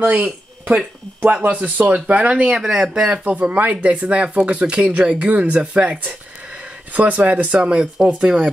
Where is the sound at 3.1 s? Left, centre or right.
Right.